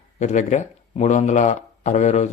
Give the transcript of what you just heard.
దగ్గర దగ్గర 360 రోజులు.